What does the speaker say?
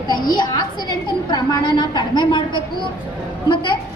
ಈ ಆಕ್ಸಿಡೆಂಟಿನ ಪ್ರಮಾಣನ ಕಡಿಮೆ ಮಾಡಬೇಕು ಮತ್ತು.